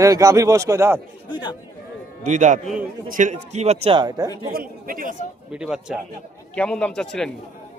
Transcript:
গাভীর বয়স কয় দাঁত? দুই দাঁত। কি বাচ্চা এটা? বেটি বাচ্চা। কেমন দাম চাচ্ছিলেন?